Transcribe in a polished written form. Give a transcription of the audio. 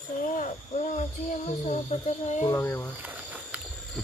Saya pulang aja ya, Mas, sama pacar saya. Pulang ya, Mas.